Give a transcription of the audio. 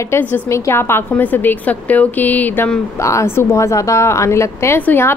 जिसमें कि आप आंखों में से देख सकते हो कि एकदम आंसू बहुत ज़्यादा आने लगते हैं। सो यहाँ।